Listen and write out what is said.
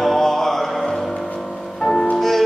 Are.